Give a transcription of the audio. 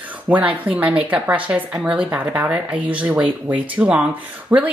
When I clean my makeup brushes, I'm really bad about it. I usually wait way too long. Really,